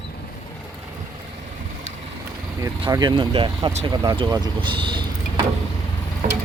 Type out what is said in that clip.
이게 다겠는데 하체가 낮아가지고.